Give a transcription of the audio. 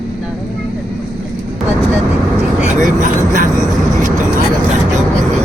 बदलत. अरे मला.